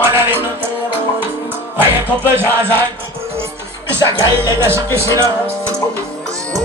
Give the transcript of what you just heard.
Buy a couple jars and it's a girl that she kissing her.